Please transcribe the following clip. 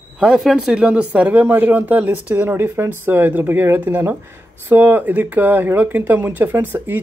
Hi friends, ಇಲ್ಲೊಂದು survey ಮಾಡಿರುವಂಥ list ಇದೆ ನೋಡಿ ಫ್ರೆಂಡ್ಸ್, ಇದ್ರ ಬಗ್ಗೆ ಹೇಳ್ತೀನಿ ನಾನು. ಸೊ ಇದಕ್ಕೆ ಹೇಳೋಕ್ಕಿಂತ ಮುಂಚೆ ಫ್ರೆಂಡ್ಸ್, ಈ